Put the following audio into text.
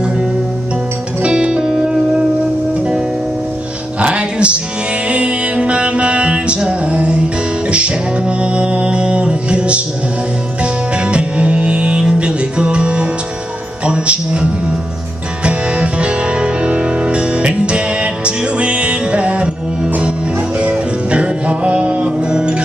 I can see in my mind's eye a shack on a hillside and a mean billy goat on a chain, and Dad doing battle with dirt hard.